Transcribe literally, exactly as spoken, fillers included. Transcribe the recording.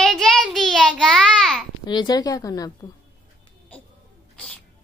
Razor दिएगा। Razor क्या करना आपको?